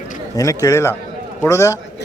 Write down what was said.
ಏನೂ ಕೇಳಿಲ್ಲ. ಕೊಡೋದ?